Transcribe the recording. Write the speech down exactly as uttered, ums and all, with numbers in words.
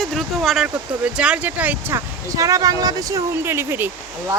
দ্রুত অর্ডার করতে হবে, যার যেটা ইচ্ছা। সারা বাংলাদেশে হোম ডেলিভারি।